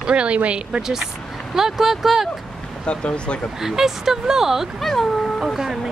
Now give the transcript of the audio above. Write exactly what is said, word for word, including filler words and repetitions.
Really wait, but just look, look, look. I thought that was like a bee. It's the vlog. Hello. Oh god, my